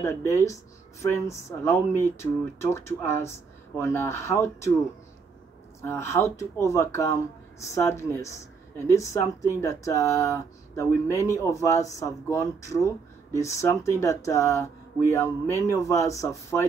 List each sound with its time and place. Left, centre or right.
0.0 s speech: centre
5.8 s speech: centre